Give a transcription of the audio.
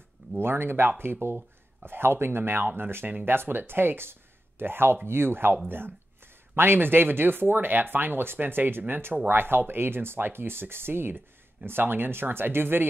Learning about people, of helping them out and understanding that's what it takes to help you help them. My name is David Duford at Final Expense Agent Mentor, where I help agents like you succeed in selling insurance. I do videos.